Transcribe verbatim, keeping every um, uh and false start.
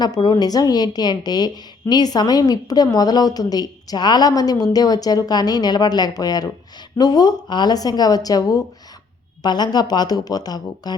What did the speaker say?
అప్పుడు నిజం ఏంటి అంటే నీ సమయం ఇప్పుడే మొదలవుతుంది. చాలామంది ముందే వచ్చారు కానీ నిలబడలేకపోయారు. నువ్వు ఆలస్యంగా వచ్చావు, బలంగా పాతుకుపోతావు. కానీ.